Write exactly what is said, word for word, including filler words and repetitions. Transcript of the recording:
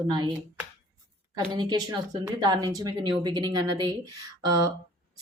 ఉన్నాయి. కమ్యూనికేషన్ వస్తుంది. దాని నుంచి మీకు న్యూ బిగినింగ్ అన్నది.